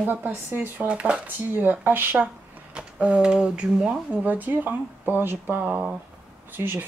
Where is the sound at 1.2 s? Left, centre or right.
Right.